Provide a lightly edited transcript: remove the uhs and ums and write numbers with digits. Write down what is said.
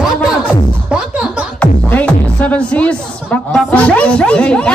Much. Thank you, Seven Seas, Bakbakan, and JM.